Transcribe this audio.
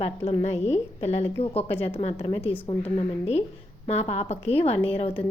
బట్టలు ఉన్నాయి పిల్లలకి, ఒక్కొక్క జత మాత్రమే తీసుకుంటున్నామండి. మా పాపకి 1 ఇయర్ అవుతుంది.